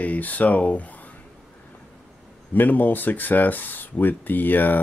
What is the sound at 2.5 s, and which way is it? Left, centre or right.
Speech, left.